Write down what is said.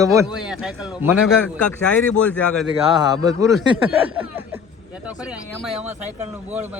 બોલ. મને કાંઈક શાયરી બોલશે આગળ કે હા હા, બસ પૂરું. એ તો ખરી, એમાં સાયકલ નું બોર્ડ.